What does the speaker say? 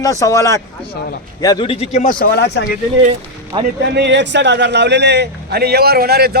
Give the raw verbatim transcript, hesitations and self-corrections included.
सव्वा लाख. या जोडीची किंमत सव्वा लाख सांगितलेली आहे आणि त्यांनी एकसठ हजार लावलेले आहे आणि व्यवहार होणार आहे.